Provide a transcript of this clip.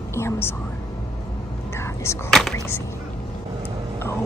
Amazon. That is crazy. Oh.